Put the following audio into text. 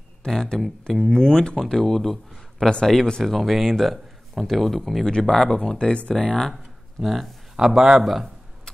Tem muito conteúdo para sair, vocês vão ver ainda conteúdo comigo de barba, vão até estranhar, né? A barba.